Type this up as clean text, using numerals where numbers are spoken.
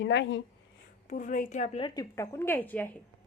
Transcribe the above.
नाही, पूर्ण इथे आपल्याला टीप टाकून घ्यायची आहे.